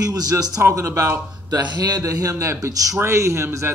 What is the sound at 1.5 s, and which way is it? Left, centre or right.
Speech, right.